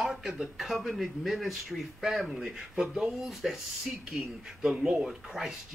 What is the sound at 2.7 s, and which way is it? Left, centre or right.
Speech, right.